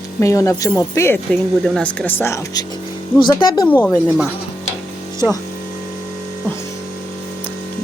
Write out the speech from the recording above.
Ми його навчимо пити, він буде у нас красавчик. Ну, за тебе мови нема. Все.